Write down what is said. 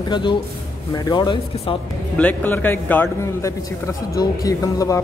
का जो mat guard है इसके साथ ब्लैक कलर का एक गार्ड भी मिलता है पीछे की तरफ से, जो कि एकदम मतलब।